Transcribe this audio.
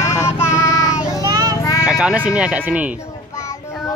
Kakaknya sini, agak sini.